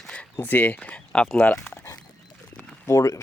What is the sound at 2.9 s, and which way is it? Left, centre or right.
Speech, left.